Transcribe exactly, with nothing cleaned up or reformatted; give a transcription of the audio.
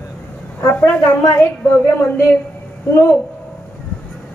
આપણા ગામમાં એક ભવ્ય મંદિરનું.